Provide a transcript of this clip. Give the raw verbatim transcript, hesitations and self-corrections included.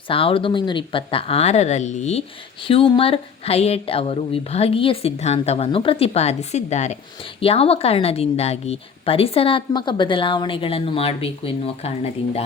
ಸಾವಿರದ ಒಂಬೈನೂರ ಇಪ್ಪತ್ತ ಆರರಲ್ಲಿ ಹ್ಯೂಮರ್ ಹಯೆಟ್ ಅವರು ವಿಭಾಗೀಯ ಸಿದ್ಧಾಂತವನ್ನು ಪ್ರತಿಪಾದಿಸಿದ್ದಾರೆ. ಯಾವ ಕಾರಣದಿಂದಾಗಿ? ಪರಿಸರಾತ್ಮಕ ಬದಲಾವಣೆಗಳನ್ನು ಮಾಡಬೇಕು ಎನ್ನುವ ಕಾರಣದಿಂದ.